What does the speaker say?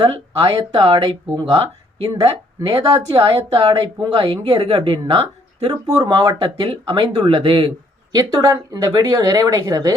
ஆயத்த ஆடை பூங்கா. இந்த நேதாஜி ஆயத்த ஆடை பூங்கா எங்கே இருக்கு அப்படின்னா திருப்பூர் மாவட்டத்தில் அமைந்துள்ளது. இத்துடன் இந்த வீடியோ நிறைவடைகிறது.